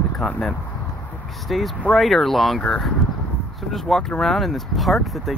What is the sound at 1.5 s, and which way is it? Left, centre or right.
Speech, centre.